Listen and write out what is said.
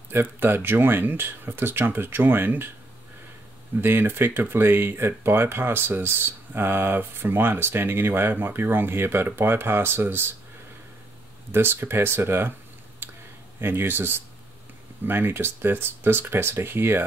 If they're joined, if this jumper is joined, then effectively it bypasses, from my understanding anyway, I might be wrong here, but it bypasses this capacitor and uses mainly just this capacitor here.